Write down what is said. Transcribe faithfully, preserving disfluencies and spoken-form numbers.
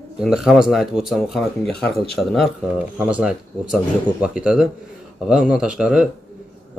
Endi hammasini aytib o'tsam, hamma kunga har xil chiqadi narx. Hammasini aytib o'tsam juda ko'p vaqt ketadi. Va undan tashqari.